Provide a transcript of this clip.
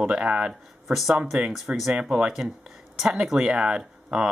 To add for some things. For example, I can technically add